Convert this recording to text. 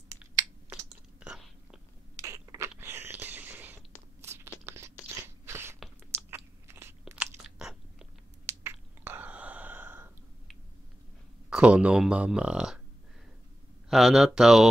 このまま、あなたを。